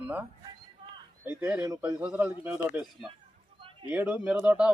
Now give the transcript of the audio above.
అయితే నేను 10 సంవత్సరాల నుంచి మిరదోట వేస్తున్నా. 7 మిరదోట.